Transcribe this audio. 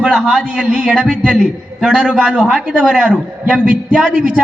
ಹಾದಿಯಲ್ಲಿ ಎಡಬಿದ್ದಲ್ಲಿ ತೊಡರುಗಾಲು ಹಾಕಿದವರ್ಯಾರು ಎಂಬಿತ್ಯಾದಿ ವಿಚಾರ.